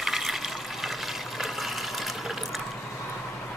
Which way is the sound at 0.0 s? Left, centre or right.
Centre.